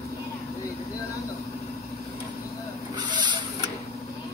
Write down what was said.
Sí, te estoy hablando.